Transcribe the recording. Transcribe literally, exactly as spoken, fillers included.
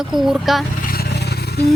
കൂർക്ക.